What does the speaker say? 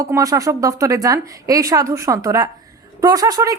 মহকুমা শাসক দফতরে যান এই সাধু সন্তরা। প্রশাসনিক।